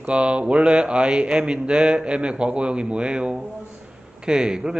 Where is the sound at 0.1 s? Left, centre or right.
Right.